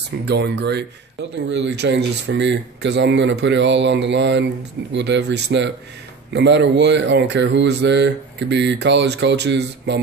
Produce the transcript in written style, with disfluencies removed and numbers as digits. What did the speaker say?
Going great. Nothing really changes for me because I'm going to put it all on the line with every snap. No matter what, I don't care who is there. It could be college coaches, my